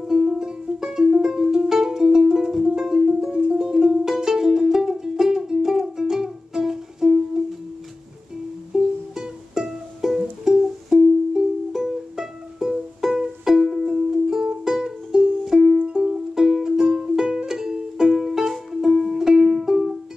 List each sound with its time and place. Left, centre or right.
0.0 s music: centre
8.7 s music: centre